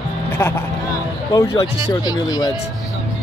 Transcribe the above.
What would you like to share with the newlyweds?